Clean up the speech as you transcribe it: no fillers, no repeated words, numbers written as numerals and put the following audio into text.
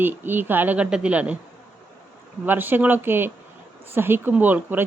ഈ കാലഘട്ടത്തിലാണ്. വർഷങ്ങളൊക്കെ സഹിക്കുമ്പോൾ.